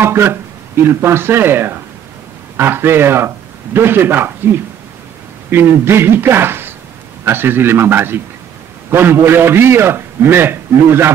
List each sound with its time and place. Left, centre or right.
0.0 s a man's voice: right
5.5 s a man's voice: right